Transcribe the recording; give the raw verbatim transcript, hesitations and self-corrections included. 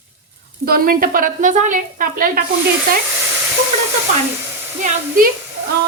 दोन मिनटं परतणं झाले तर आपल्याला टाकून घ्यायचं आहे थोडंसं पाणी. मी अगदी.